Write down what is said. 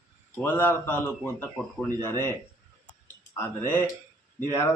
ಕೋಲಾರ ತಾಲೂಕು ಅಂತ ಕೊಟ್ಕೊಂಡಿದ್ದಾರೆ. ಆದರೆ ನೀವು ಯಾರಾದರೂ.